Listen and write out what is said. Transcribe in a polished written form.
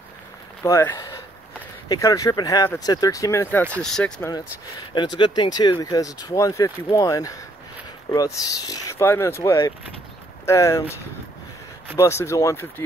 But it cut our trip in half. It said 13 minutes, now it says 6 minutes. And it's a good thing too, because it's 1:51. We're about 5 minutes away, and the bus leaves at 1:58.